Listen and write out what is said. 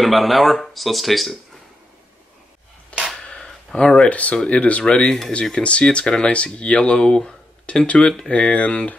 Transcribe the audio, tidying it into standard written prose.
In about an hour, so let's taste it. Alright, so it is ready. As you can see, it's got a nice yellow tint to it, and